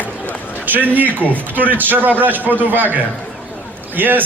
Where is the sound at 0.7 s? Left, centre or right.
Right.